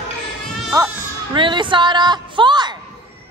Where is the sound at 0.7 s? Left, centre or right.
Centre.